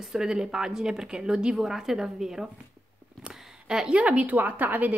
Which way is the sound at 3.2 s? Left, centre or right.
Centre.